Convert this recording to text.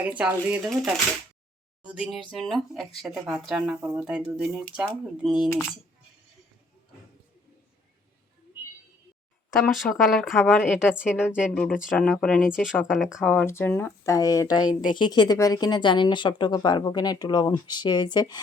আগে চাল দিয়ে দেবো, তারপর দুদিনের জন্য একসাথে ভাত রান্না করবো, তাই দুদিনের চাল নিয়ে নিচ্ছি। তো আমার সকালের খাবার এটা ছিল যে নুডলস রান্না করে নিয়েছি সকালে খাওয়ার জন্য। তাই এটাই দেখি খেতে পারি কিনা জানি না, সবটুকু পারবো কিনা, একটু লবণ বেশি হয়েছে।